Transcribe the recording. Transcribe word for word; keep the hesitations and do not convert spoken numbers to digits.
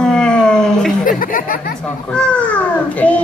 It's awkward. Okay.